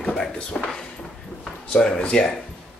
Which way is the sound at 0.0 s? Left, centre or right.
Centre.